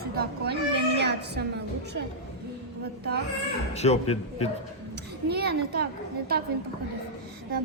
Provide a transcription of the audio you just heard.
Сюда конь. Для меня это самое лучшее. Вот так. Що, під Не, не так, не так він походив.